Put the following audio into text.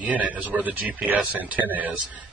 Unit is where the GPS antenna is.